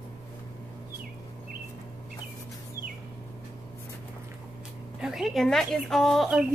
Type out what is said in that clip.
Okay, and that is all of